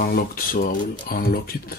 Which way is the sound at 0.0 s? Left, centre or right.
Left.